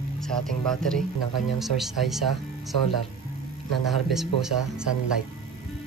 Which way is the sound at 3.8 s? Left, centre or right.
Centre.